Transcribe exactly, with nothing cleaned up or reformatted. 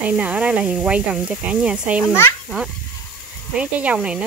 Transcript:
Đây nè, ở đây là Hiền quay gần cho cả nhà xem nè. Đó. Mấy trái dâu này nó.